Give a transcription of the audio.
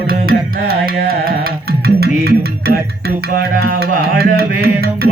கண்ணாயா, நீயும் கட்டுப்படா வாழ வேணும்.